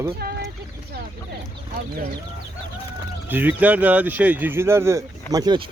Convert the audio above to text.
Civcikler de hadi şey, civcivler de makine.